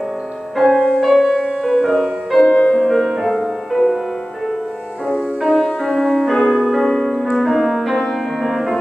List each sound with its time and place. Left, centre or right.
0.7 s music: centre
1.0 s music: centre
2.4 s music: centre
2.7 s music: centre
5.4 s music: centre